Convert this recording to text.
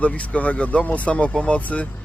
Środowiskowego Domu Samopomocy.